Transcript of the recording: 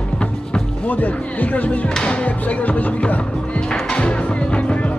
Młody, jak wygrasz, będzie wygrany, jak przegrasz, będzie wygrany.